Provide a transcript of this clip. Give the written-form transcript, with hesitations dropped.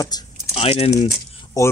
1 Euro.